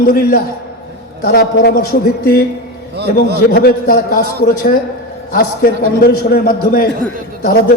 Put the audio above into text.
আলহামদুলিল্লাহ, তারা পরামর্শ ভিত্তিক এবং যেভাবে তারা কাজ করেছে, আজকের কনভেনশনের মাধ্যমে তাদের।